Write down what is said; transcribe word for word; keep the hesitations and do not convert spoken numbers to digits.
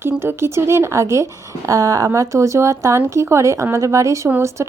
কিন্তু কিছুদিন আগে আমার তোজো আর তান কী করে, আমাদের বাড়ির সমস্ত।